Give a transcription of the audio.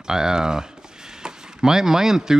My enthusiasm.